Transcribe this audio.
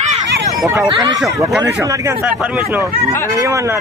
ఒక్క నిమిషం, ఒక్క నిమిషం. అడిగాను సార్ పర్మిషన్, ఏమన్నారు?